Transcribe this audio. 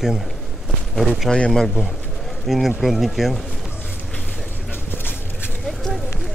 Ruczajem albo innym prądnikiem.